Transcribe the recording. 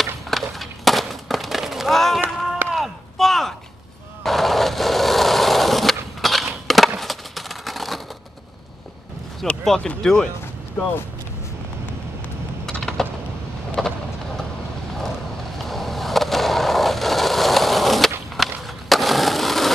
Ah, fuck! Just gonna fucking do it. Let's go.